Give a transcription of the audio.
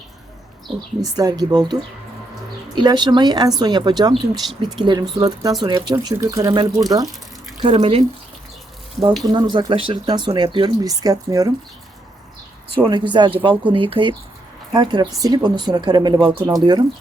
Oh, misler gibi oldu. İlaçlamayı en son yapacağım. Tüm bitkilerimi suladıktan sonra yapacağım. Çünkü karamel burada. Karamelin balkondan uzaklaştırdıktan sonra yapıyorum. Riske atmıyorum. Sonra güzelce balkonu yıkayıp her tarafı silip ondan sonra karameli balkona alıyorum.